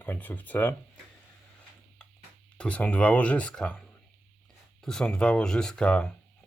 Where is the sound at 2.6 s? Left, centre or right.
Centre.